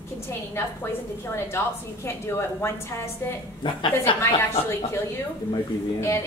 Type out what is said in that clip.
Contain enough poison to kill an adult, so you can't do it one test it because it might actually kill you. It might be the end. And